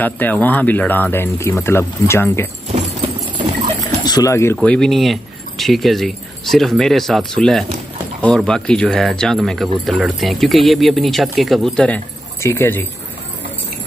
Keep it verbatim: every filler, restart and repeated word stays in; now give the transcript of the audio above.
छत है वहाँ भी लड़ांद है इनकी, मतलब जंग है। सुलहगिर कोई भी नहीं है, ठीक है जी, सिर्फ मेरे साथ सुलह है और बाकी जो है जंग में कबूतर लड़ते हैं, क्योंकि ये भी अपनी छत के कबूतर हैं, ठीक है जी।